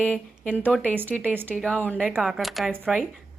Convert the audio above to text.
ఎంతో టేస్టీ టేస్టీగా ఉండే కాకరకాయ ఫ్రై.